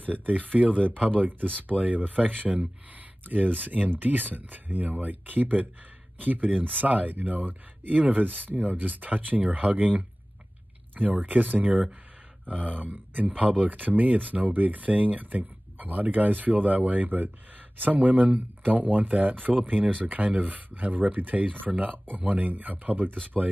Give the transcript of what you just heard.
That they feel the public display of affection is indecent, like keep it inside, even if it's, just touching or hugging, or kissing her in public. To me, it's no big thing. I think a lot of guys feel that way, but some women don't want that. Filipinas are kind of have a reputation for not wanting a public display.